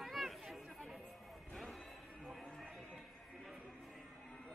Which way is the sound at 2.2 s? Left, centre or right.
Centre.